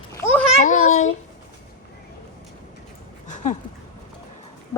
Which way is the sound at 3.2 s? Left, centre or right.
Left.